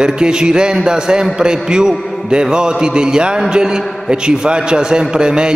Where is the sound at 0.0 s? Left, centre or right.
Centre.